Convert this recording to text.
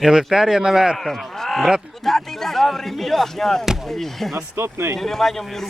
Елефтерія наверх. Брат. Наступний. Ременем.